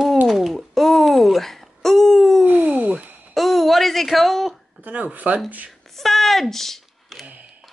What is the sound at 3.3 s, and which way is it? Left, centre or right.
Babbling, centre.